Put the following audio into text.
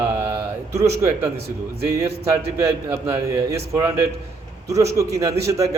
তুরস্ক একটা নিছিল, যে F-35 আপনার S-400 তুরস্ক কিনা নিষেধাজ্ঞা।